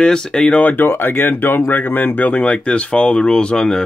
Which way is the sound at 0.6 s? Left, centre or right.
Left.